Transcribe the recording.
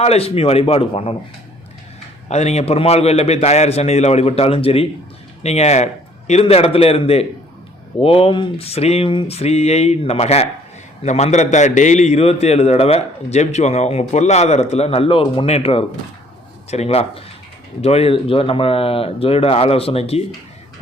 மகாலட்சுமி வழிபாடு பண்ணணும். அது நீங்கள் பெருமாள் கோயிலில் போய் தாயார் சந்நிதியில் வழிபட்டாலும் சரி, நீங்கள் இருந்த இடத்துல இருந்தே ஓம் ஸ்ரீம் ஸ்ரீயை நமக இந்த மந்திரத்தை டெய்லி 27 தடவை ஜெபிச்சுவாங்க. உங்கள் பொருளாதாரத்தில் நல்ல ஒரு முன்னேற்றம் இருக்கும். சரிங்களா? நம்ம ஜோதிட ஆலோசனைக்கு.